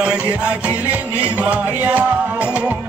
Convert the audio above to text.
Weke akilini Maria.